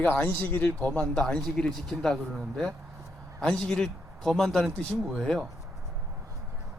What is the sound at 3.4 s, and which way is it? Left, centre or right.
Speech, centre.